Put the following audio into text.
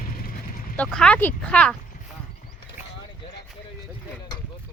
તો ખા કે ખા.